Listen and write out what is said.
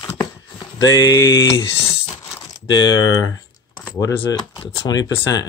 They're, what is it? The 20%